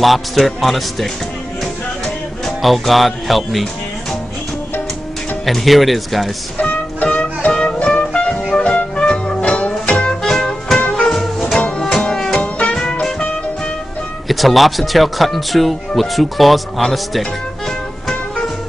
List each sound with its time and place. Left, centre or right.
0.0 s speech: centre
2.6 s speech: centre
5.4 s speech: centre
6.6 s music: left
10.2 s music: centre
12.4 s music: left
14.2 s speech: centre